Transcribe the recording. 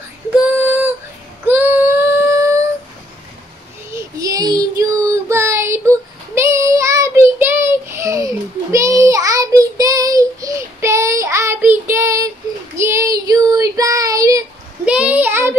Go, go. Read your Bible, pray every day, pray every day, pray every day. Read your Bible, pray every